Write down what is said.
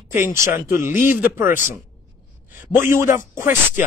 Intention to leave the person. But you would have questioned.